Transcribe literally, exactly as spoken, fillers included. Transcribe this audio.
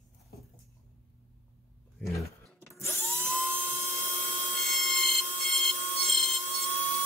Yeah.